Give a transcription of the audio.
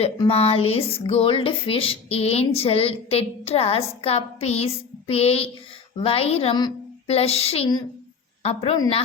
Mollies, gold fish, angel, tetras, guppies, பேய், வைரம், blushing, அப்புறம்.